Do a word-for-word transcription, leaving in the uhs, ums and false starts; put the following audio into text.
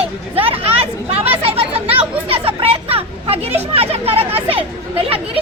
जर आज बाबासाहेबांचं नाव पुसण्याचा प्रयत्न हा गिरीश महाजन करत असेल, तर ह्या गिरीश.